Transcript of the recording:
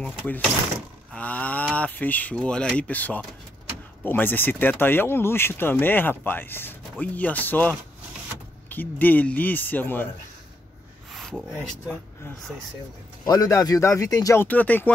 Uma coisa assim. Ah, fechou. Olha aí, pessoal. Pô, mas esse teto aí é um luxo também, rapaz. Olha só. Que delícia, mano. Esta, não sei se é elétrica. Olha o Davi. O Davi tem de altura, tem quanto?